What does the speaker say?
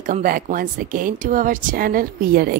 Welcome back once again to our channel. We are